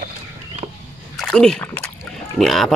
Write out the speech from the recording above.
Ini apa?